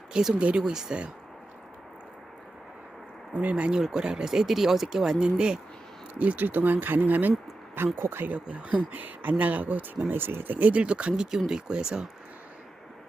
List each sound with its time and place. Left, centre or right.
0.1 s speech: centre
3.3 s speech: right
6.1 s speech: right
7.9 s speech: right
8.4 s speech: right
10.1 s speech: right
11.4 s speech: centre